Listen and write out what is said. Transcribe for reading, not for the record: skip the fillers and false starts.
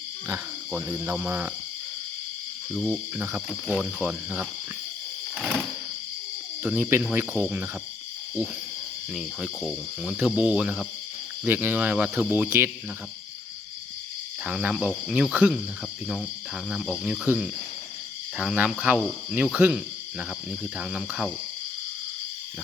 อ่ะก่อนอื่นเรามา รู้นะครับอุปกรณ์ก่อนนะครับ ตัวนี้เป็นหอยโข่งนะครับอู้ นี่หอยโข่งเหมือนเทอร์โบนะครับ เรียกง่ายๆว่าเทอร์โบเจ็ตนะครับ ทางน้ำออกนิ้วครึ่งนะครับ พี่น้องทางน้ำออกนิ้วครึ่ง ทางน้ำเข้านิ้วครึ่งนะครับ นี่คือทางน้ำเข้า